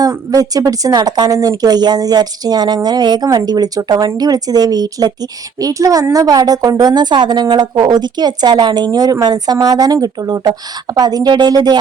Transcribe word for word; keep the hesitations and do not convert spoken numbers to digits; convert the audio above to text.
വെച്ച് പിടിച്ച് നടക്കാനൊന്നും എനിക്ക് വയ്യാന്ന് വിചാരിച്ചിട്ട് ഞാൻ അങ്ങനെ വേഗം വണ്ടി വിളിച്ചു കേട്ടോ. വണ്ടി വിളിച്ച് ഇതേ വീട്ടിലെത്തി. വീട്ടിൽ വന്ന പാട് കൊണ്ടുവന്ന സാധനങ്ങളൊക്കെ ഒതുക്കി വെച്ചാലാണ് ഇനിയൊരു മനസ്സമാധാനം കിട്ടുള്ളൂ കേട്ടോ. അപ്പോൾ അതിന്റെ ഇടയിൽ ഇതേ.